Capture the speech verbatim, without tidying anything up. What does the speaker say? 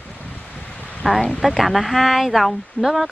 Đấy, tất cả là hai dòng nước nó.